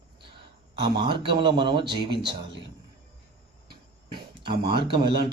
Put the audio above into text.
ఆ మార్గంలో మనము జీవించాలి. ఆ మార్గం ఎలాంటి?